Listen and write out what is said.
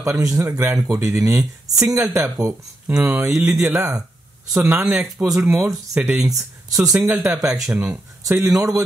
Permission grant ಕೊಟ್ಟಿದ್ದೀನಿ. Single tap ಇಲ್ಲಿದೆಯಲ್ಲ, so non exposed mode settings, so single tap action. So ಇಲ್ಲಿ ನೋಡ್ಬೋದು.